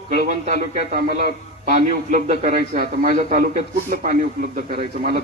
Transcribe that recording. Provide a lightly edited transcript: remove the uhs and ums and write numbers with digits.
कळवण तालुक्यात आम्हाला पाणी उपलब्ध करायचं. आता माझ्या तालुक्यात कुठलं पाणी उपलब्ध करायचं मला?